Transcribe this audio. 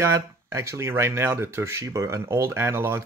Got actually right now the Toshiba, an old analog.